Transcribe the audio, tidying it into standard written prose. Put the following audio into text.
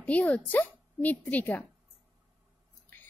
হচ্ছে মৃত্তিকা।